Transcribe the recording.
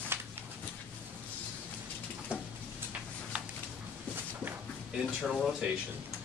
Internal rotation.